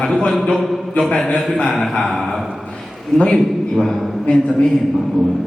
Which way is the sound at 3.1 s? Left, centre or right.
Left.